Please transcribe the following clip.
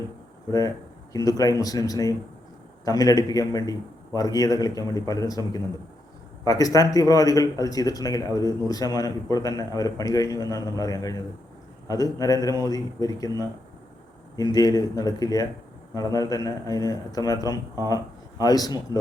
ഇവിടെ ഹിന്ദുക്കളെയും മുസ്ലിംസിനെയും തമ്മിലടിപ്പിക്കാൻ വേണ്ടി, വർഗീയത കളിക്കാൻ വേണ്ടി പലരും ശ്രമിക്കുന്നുണ്ട്. പാകിസ്ഥാൻ തീവ്രവാദികൾ അത് ചെയ്തിട്ടുണ്ടെങ്കിൽ അവർ 100% ഇപ്പോൾ തന്നെ അവരെ പണി കഴിഞ്ഞു എന്നാണ് നമ്മളറിയാൻ കഴിഞ്ഞത്. അത് നരേന്ദ്രമോദി ഭരിക്കുന്ന ഇന്ത്യയിൽ നടക്കില്ല. നടന്നാൽ തന്നെ അതിന് എത്രമാത്രം ആയുസ്.